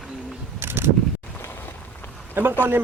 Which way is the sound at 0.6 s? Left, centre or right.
Right.